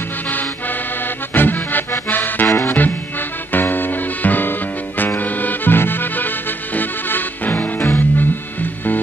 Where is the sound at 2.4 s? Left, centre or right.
Left.